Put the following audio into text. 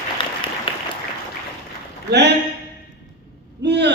และ เมื่อ